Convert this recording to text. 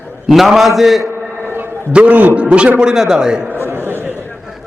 নামাজে দরুদ বসে পড়ি না দাঁড়ায়?